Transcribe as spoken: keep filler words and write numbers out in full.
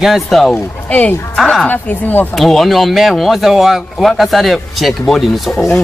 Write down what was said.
Gangster o. Ee, ah, face mu wɔfa. Wɔn ɔmɛ ho wɔn sɛ wakasa de check body no so.